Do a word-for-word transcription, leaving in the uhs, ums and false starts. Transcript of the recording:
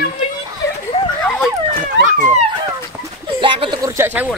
Lah aku tuku rujak sewu.